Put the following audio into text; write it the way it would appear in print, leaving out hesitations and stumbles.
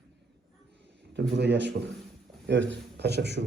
Dur, buraya yaş bak. Evet, kaçak şurada.